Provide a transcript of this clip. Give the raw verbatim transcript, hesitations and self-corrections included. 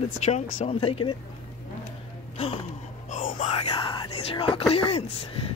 It's Trunks, so I'm taking it. Oh my god, these are all clearance.